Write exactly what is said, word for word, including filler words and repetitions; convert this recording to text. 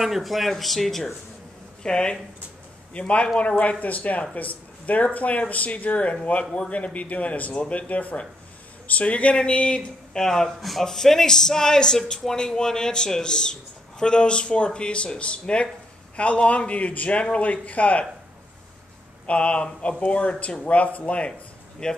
On your plan of procedure, okay? You might want to write this down because their plan of procedure and what we're gonna be doing is a little bit different. So you're gonna need, uh, a finished size of twenty-one inches for those four pieces. Nick, how long do you generally cut, um, a board to rough length? You have